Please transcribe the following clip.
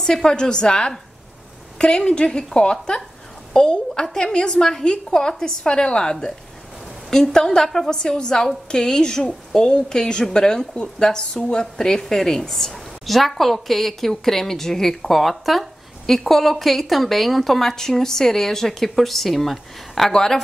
Você pode usar creme de ricota ou até mesmo a ricota esfarelada. Então dá para você usar o queijo ou o queijo branco da sua preferência. Já coloquei aqui o creme de ricota e coloquei também um tomatinho cereja aqui por cima. Agora